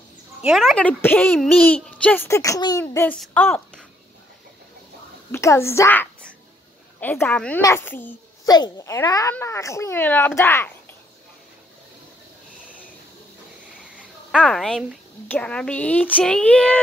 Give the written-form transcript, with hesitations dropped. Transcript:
You're not gonna pay me just to clean this up. Because that is a messy thing, and I'm not cleaning up that. I'm gonna be eating you.